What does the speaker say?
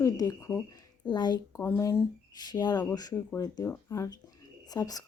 দেখো, like, comment, share অবশ্যই করে দিও আর সাবস্ক্রাইব।